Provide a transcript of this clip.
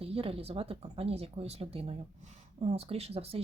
Її реалізувати в компанії з якоюсь людиною. Скоріше за все,